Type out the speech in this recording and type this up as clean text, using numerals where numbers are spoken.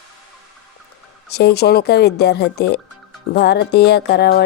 ಶೈಕ್ಷಣಿಕ ವಿದ್ಯಾರ್ಹತೆ: ಭಾರತೀಯ ಕರಾವಳಿ.